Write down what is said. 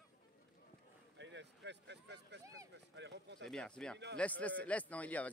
Allez, Inès, presse, presse, presse, presse, presse, presse. Allez, reprends ta C'est bien, c'est bien. Laisse, laisse, laisse. Non, Ilia, vas-y.